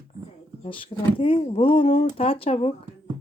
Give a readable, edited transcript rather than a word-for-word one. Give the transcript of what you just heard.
Aşkım hadi bul onu daha çabuk.